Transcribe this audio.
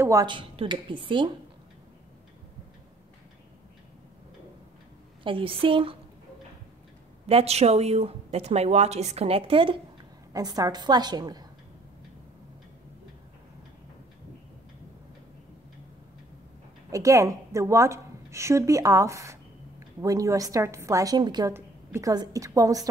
The watch to the PC. As you see, that show you that my watch is connected and start flashing. Again, the watch should be off when you start flashing because it won't start.